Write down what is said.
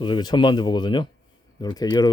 저도 이거 처음 만져보거든요. 이렇게 열어.